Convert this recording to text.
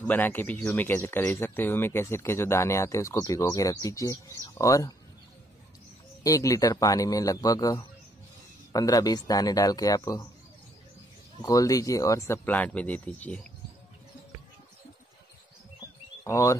बना के भी ह्यूमिक एसिड का दे सकते हो। ह्यूमिक एसिड के जो दाने आते हैं उसको भिगो के रख दीजिए और 1 लीटर पानी में लगभग 15-20 दाने डाल के आप घोल दीजिए और सब प्लांट में दे दीजिए। और।